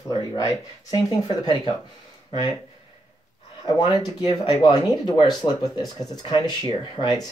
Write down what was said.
Flirty, right? Same thing for the petticoat, right? I wanted to give, I needed to wear a slip with this because it's kind of sheer, right?